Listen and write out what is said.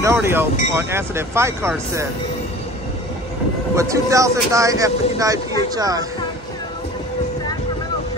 Audio on accident 5 car set with 2009 F59 PHI.